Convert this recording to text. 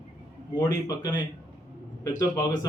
మోడీ పక్కనే పెద్ద భాగస్వామి.